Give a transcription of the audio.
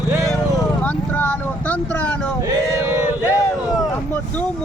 మంత్రాలు తంత్రాలు నమ్మొద్దు.